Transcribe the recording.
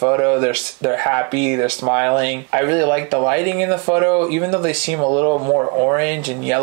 Photo, they're happy, they're smiling. I really like the lighting in the photo, even though they seem a little more orange and yellow.